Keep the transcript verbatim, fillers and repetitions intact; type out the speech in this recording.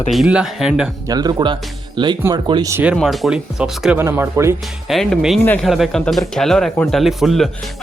ಇಲ್ಲ. ಆ್ಯಂಡ್ ಎಲ್ಲರೂ ಕೂಡ ಲೈಕ್ ಮಾಡ್ಕೊಳ್ಳಿ, ಶೇರ್ ಮಾಡ್ಕೊಳ್ಳಿ, ಸಬ್ಸ್ಕ್ರೈಬನ್ನು ಮಾಡ್ಕೊಳ್ಳಿ. ಆ್ಯಂಡ್ ಮೇಯ್ನಾಗಿ ಹೇಳಬೇಕಂತಂದ್ರೆ ಕೆಲವರ ಅಕೌಂಟಲ್ಲಿ ಫುಲ್.